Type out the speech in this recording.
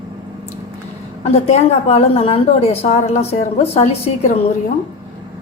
அந்த தேங்காய் பால் இந்த நண்டோடைய சாரெல்லாம் சேரும்போது சளி சீக்கிரம் முறியும்.